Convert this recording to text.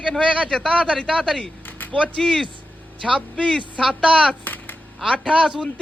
হয়ে গেছে, তাড়াতাড়ি তাড়াতাড়ি। 25, 26, 27, 28, 29।